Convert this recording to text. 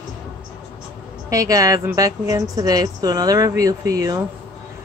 Hey guys, I'm back again today to do another review for you.